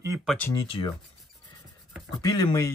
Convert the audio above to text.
и починить ее. Купили мы